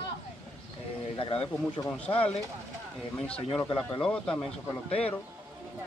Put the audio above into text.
Le agradezco mucho a González, me enseñó lo que es la pelota, me hizo pelotero.